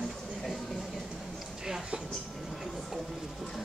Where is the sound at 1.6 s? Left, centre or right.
Centre.